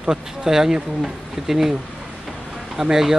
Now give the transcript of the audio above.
Todos estos años que he tenido. Me ha llevado.